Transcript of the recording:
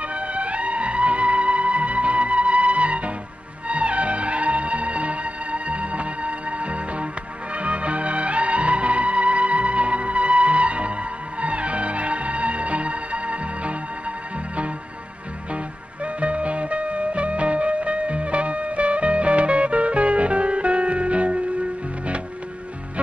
(no speech)